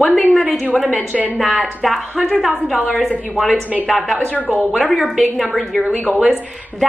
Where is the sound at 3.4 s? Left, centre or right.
Left.